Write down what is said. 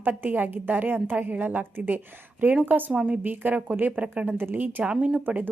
ನಾಪತ್ತೆಯಾಗಿದ್ದಾರೆ ಅಂತ ಹೇಳಲಾಗ್ತಿದೆ. ರೇಣುಕಾಸ್ವಾಮಿ ಭೀಕರ ಕೊಲೆ ಪ್ರಕರಣದಲ್ಲಿ ಜಾಮೀನು ಪಡೆದು.